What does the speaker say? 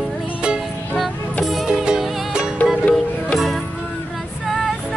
Hatiku pun rasa.